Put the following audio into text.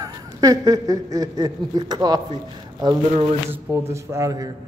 In the coffee. I literally just pulled this out of here.